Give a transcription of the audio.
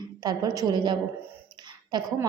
তারপর চলে যাব। দেখো।